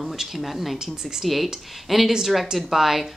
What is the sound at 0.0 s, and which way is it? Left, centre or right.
Speech, centre.